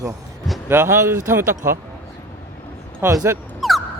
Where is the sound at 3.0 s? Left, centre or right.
Right.